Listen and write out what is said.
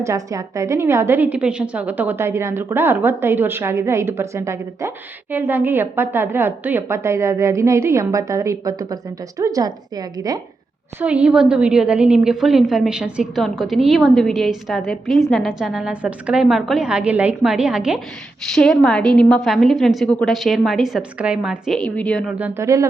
ಜಾಸ್ತಿ ಆಗ್ತಾ ಇದೆ. ನೀವು ಯಾವುದೇ ರೀತಿ ಪೆನ್ಷನ್ಸ್ ತಗೋತಾ ಇದ್ದೀರಾ ಅಂದರೂ ಕೂಡ 65 ವರ್ಷ ಆಗಿದ್ದರೆ 5% ಆಗಿರುತ್ತೆ. ಹೇಳ್ದಂಗೆ 70 ಆದರೆ 10, 75 ಆದರೆ 15, 80 ಆದರೆ 20% ಅಷ್ಟು ಜಾಸ್ತಿ ಆಗಿದೆ. ಸೊ ಈ ಒಂದು ವಿಡಿಯೋದಲ್ಲಿ ನಿಮಗೆ ಫುಲ್ ಇನ್ಫಾರ್ಮೇಷನ್ ಸಿಕ್ತು ಅನ್ಕೋತೀನಿ. ಈ ಒಂದು ವಿಡಿಯೋ ಇಷ್ಟ ಆದರೆ ಪ್ಲೀಸ್ ನನ್ನ ಚಾನಲ್ನ ಸಬ್ಸ್ಕ್ರೈಬ್ ಮಾಡ್ಕೊಳ್ಳಿ, ಹಾಗೆ ಲೈಕ್ ಮಾಡಿ, ಹಾಗೆ ಶೇರ್ ಮಾಡಿ, ನಿಮ್ಮ ಫ್ಯಾಮಿಲಿ ಫ್ರೆಂಡ್ಸಿಗೂ ಕೂಡ ಶೇರ್ ಮಾಡಿ, ಸಬ್ಸ್ಕ್ರೈಬ್ ಮಾಡಿಸಿ. ಈ ವಿಡಿಯೋ ನೋಡಿದಂಥವ್ರೆಲ್ಲ.